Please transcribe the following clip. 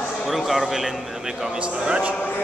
Որոնք արվել են մեկ ամիս առաջ։